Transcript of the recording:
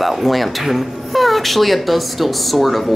That lantern, actually it does still sort of